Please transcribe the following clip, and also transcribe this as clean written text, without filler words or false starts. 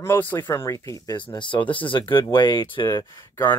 Mostly from repeat business, so this is a good way to garner.